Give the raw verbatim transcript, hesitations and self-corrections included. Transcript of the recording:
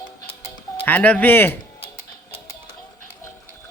หันมาพี่.